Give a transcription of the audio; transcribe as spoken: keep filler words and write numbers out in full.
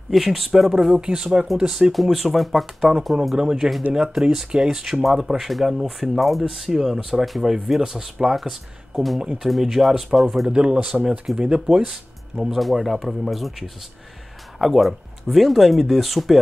E a gente espera para ver o que isso vai acontecer e como isso vai impactar no cronograma de R D N A três, que é estimado para chegar no final desse ano. Será que vai vir essas placas como intermediários para o verdadeiro lançamento que vem depois? Vamos aguardar para ver mais notícias. Agora, vendo a A M D superar